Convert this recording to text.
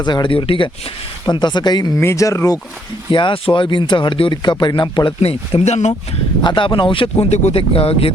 हळदीवर, ठीक आहे. पण तसं काही मेजर रोग या सोयाबीनचा हळदीवर इतका परिणाम पडत नाही. तर मित्रांनो, आता आपण औषध कोणते कोणते घेत.